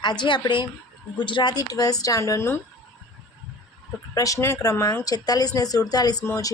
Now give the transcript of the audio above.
આજે આપણે ગુજરાતી 12th સ્ટાન્ડર્ડનું પ્રશ્ન ક્રમાંક 46 ને 47મો.